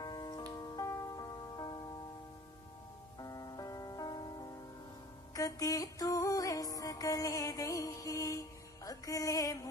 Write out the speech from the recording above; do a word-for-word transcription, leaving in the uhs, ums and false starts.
कदी तू इस गले दे ही अगले।